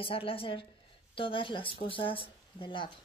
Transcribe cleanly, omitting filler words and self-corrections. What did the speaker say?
Empezarle a hacer todas las cosas de lado.